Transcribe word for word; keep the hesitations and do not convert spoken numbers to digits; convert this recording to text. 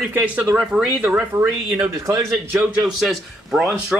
Briefcase to the referee. The referee, you know, declares it. JoJo says Braun Strowman.